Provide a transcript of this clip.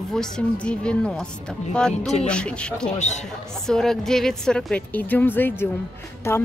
8,90. Подушечки. 49,45. Идем, зайдем. Там.